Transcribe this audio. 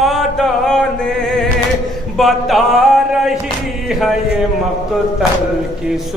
ने बता रही है ये मक़तल की।